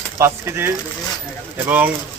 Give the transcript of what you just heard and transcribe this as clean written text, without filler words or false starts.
5 KG এবং।